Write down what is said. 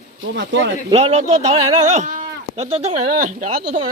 Los tuaj tau no, los tuaj thoob no, rov qab tuaj thoob.